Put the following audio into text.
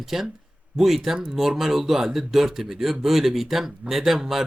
Bu item normal olduğu halde 4 M ediyor. Böyle bir item neden var?